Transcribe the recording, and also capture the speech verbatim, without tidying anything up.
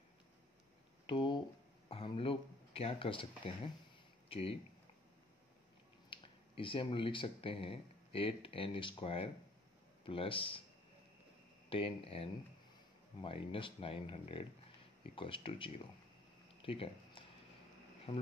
तो हम लोग क्या कर सकते हैं कि इसे हम लोग लिख सकते हैं eight n square plus ten n minus nine hundred equals to zero, ठीक है। हम।